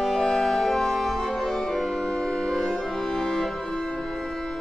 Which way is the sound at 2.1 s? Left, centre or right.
Centre.